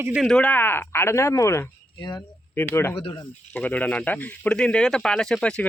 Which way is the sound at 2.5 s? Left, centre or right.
Left.